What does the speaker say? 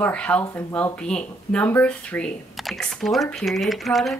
Our health and well-being. Number 3, explore period products.